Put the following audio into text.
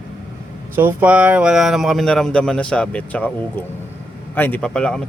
So far, wala naman kami naramdaman na sabit tsaka ugong. Ay, hindi pa pala kami.